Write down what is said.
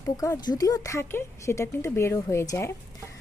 পোকা যদিও থাকে সেটা কিন্তু বেরো হয়ে যায়।